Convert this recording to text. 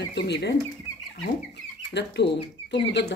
التوم يبان اهو، ده التوم، توم مضاد.